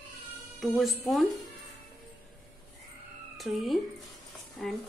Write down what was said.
2 spoon, 3 and